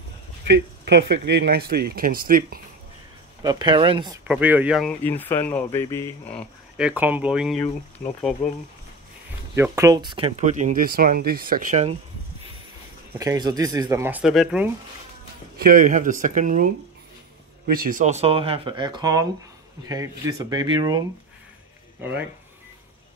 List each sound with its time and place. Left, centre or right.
0.5 s speech: right
3.4 s speech: centre
4.3 s speech: centre
6.8 s speech: centre
8.0 s speech: left
9.6 s speech: centre
13.2 s speech: centre
15.5 s speech: right; by 21.0 s centre